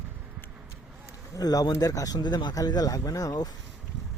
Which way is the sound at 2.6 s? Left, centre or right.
Left.